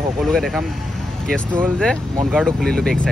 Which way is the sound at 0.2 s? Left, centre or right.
Centre.